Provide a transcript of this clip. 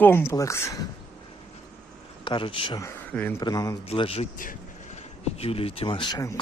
Комплекс. Кажуть, що він принадлежить Юлії Тимошенко.